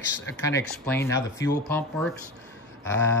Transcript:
I kind of explain how the fuel pump works.